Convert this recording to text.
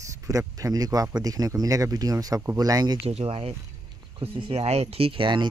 पूरा फैमिली को आपको देखने को मिलेगा वीडियो में, सबको बुलाएंगे, जो जो आए खुशी से आए, ठीक है, नहीं।